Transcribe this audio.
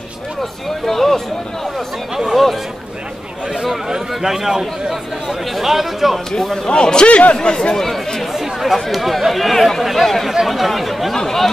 1-5-2, 1-5-2. Line out. ¡Va, Lucho! ¡Sí!